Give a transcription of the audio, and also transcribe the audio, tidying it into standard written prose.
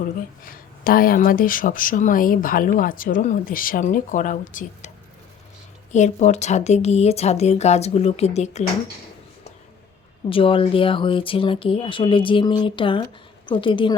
করবে। তাই আমাদের সবসময়ই ভালো আচরণ ওদের সামনে করা উচিত। এরপর ছাদে গিয়ে ছাদের গাছগুলোকে দেখলাম জল দেয়া হয়েছে নাকি। আসলে যে মেয়েটা প্রতিদিন।